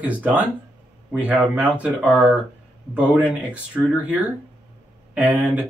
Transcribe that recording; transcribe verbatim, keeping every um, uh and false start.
Is done. We have mounted our Bowden extruder here, and